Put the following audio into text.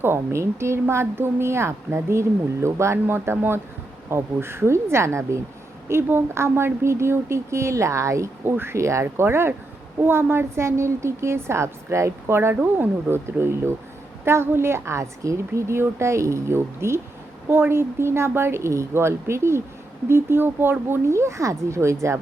কমেন্টের মাধ্যমে আপনাদের মূল্যবান মতামত অবশ্যই জানাবেন এবং আমার ভিডিওটিকে লাইক ও শেয়ার করার ও আমার চ্যানেলটিকে সাবস্ক্রাইব করারও অনুরোধ রইল। তাহলে আজকের ভিডিওটা এই অবধি। পরের দিন আবার এই গল্পেরই দ্বিতীয় পর্ব নিয়ে হাজির হয়ে যাব।